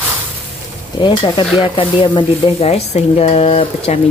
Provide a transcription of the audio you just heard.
Okey, saya akan biarkan dia mendidih guys sehingga pecah minyak.